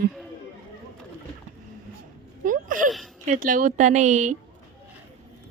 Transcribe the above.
ఎట్లా కూతానే.